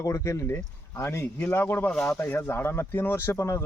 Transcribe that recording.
लागवड केलेली आहे. आणि ही लागवड बघा, आता ह्या झाडांना 3 वर्ष पण अजून.